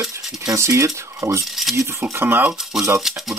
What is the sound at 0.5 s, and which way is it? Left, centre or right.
Speech, right.